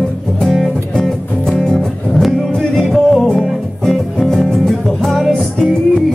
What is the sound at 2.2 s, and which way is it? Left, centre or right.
Music, centre.